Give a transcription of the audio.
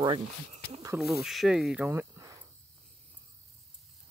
Where I can put a little shade on it.